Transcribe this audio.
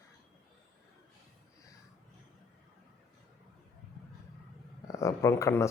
அப்புறம் கண்ணை.